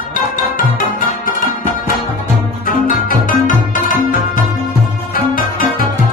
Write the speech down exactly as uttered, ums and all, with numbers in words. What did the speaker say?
(no speech)